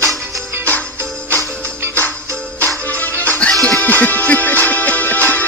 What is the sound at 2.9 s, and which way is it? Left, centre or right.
Music, left.